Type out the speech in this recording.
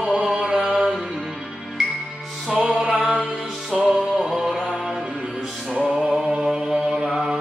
ランソランソランソラン。